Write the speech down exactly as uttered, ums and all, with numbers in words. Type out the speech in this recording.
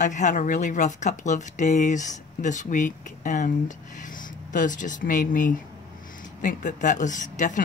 I've had a really rough couple of days this week, and those just made me think that that was definitely.